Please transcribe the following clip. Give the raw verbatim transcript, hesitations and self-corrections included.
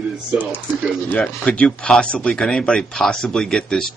Itself because of Yeah, could you possibly, could anybody possibly get this